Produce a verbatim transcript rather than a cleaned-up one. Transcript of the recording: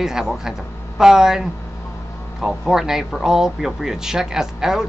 Have all kinds of fun. Called Fortnite for All. Feel free to check us out.